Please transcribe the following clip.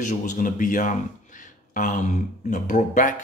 Israel was going to be brought back.